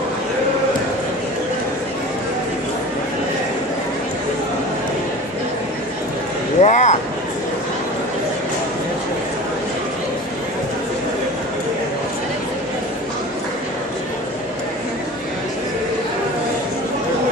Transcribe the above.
Yeah.